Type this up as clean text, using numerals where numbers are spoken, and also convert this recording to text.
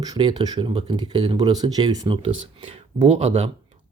Şuraya taşıyorum. Bakın dikkat edin. Burası C üssü noktası. Bu adam.